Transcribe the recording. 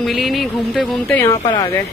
मिली नहीं, घूमते घूमते यहाँ पर आ गए।